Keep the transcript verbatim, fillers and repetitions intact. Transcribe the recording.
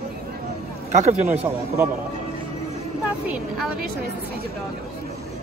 Kakav ti je Novi Sad ovako, dobar, a? Pa fin, ali više mi se sviđa Beograd.